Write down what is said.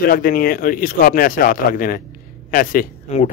रख देनी है और इसको आपने ऐसे हाथ रख देना है, ऐसे अंगूठा।